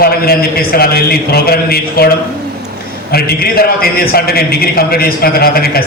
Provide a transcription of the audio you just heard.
మీరు అని చెప్పేసి వాళ్ళు వెళ్ళి ప్రోగ్రామింగ్ నేర్చుకోవడం. మరి డిగ్రీ తర్వాత ఏం చేస్తా అంటే, నేను డిగ్రీ కంప్లీట్ చేసుకున్న తర్వాత నేను.